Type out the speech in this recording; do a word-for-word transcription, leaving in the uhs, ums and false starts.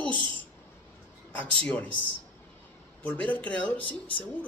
Tus acciones. Volver al Creador, sí, seguro.